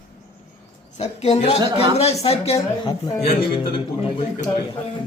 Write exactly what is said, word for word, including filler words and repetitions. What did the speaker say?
साहेब, केंद्र केंद्र साहेब, केंद्र या निमित्ताने कुटुंब एकत्र येतं.